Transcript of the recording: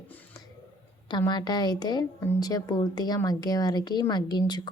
టమాటా అయితే మంచిగా పూర్తిగా మగ్గే వరకు మగ్గించుకో.